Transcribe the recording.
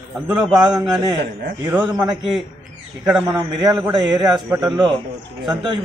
అందులో భాగంగానే ఈరోజు మనకి ఇక్కడ మనం మిర్యాలగూడ ఏరియా హాస్పిటల్లో సంతోష్.